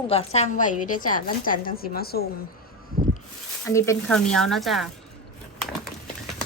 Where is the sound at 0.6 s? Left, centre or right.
Left.